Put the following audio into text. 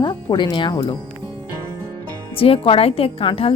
করে নেওয়া হলো। যে কড়াইতে কাঁঠাল